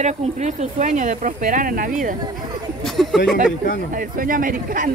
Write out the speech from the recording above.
Quiere cumplir su sueño de prosperar en la vida. Sueño americano. El sueño americano.